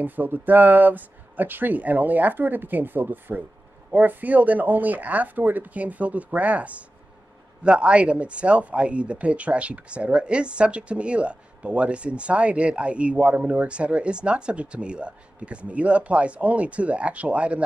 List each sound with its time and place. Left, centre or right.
0.0 s speech: right